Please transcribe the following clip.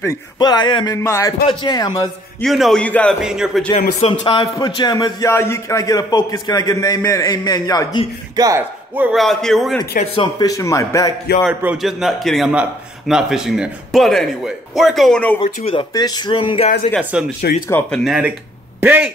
But I am in my pajamas. You know you gotta be in your pajamas sometimes. Pajamas, y'all. Can I get a focus? Can I get an amen? Amen, y'all. Guys, we're out here. We're gonna catch some fish in my backyard, bro. Just not kidding. I'm not fishing there. But anyway, we're going over to the fish room, guys. I got something to show you. It's called Fanatic Bait.